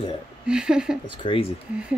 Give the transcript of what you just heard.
That. That's crazy.